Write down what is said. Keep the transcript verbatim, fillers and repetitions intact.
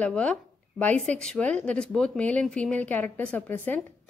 Flower, bisexual, that is both male and female characters are present.